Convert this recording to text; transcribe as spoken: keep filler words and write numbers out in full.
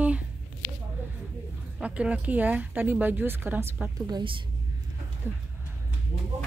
Laki-laki ya, tadi baju sekarang sepatu guys. Tuh.